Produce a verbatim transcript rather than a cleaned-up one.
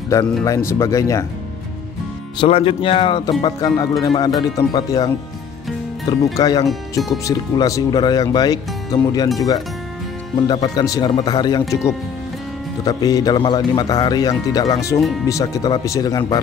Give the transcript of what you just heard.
dan lain sebagainya. Selanjutnya, tempatkan aglonema Anda di tempat yang terbuka yang cukup sirkulasi udara yang baik, kemudian juga mendapatkan sinar matahari yang cukup. Tetapi dalam hal ini matahari yang tidak langsung bisa kita lapisi dengan